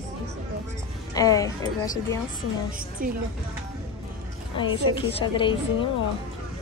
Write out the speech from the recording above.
É, eu gosto de ancinha, estilo. Aí esse aqui, xadrezinho, ó.